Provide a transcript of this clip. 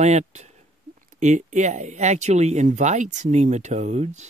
It actually invites nematodes.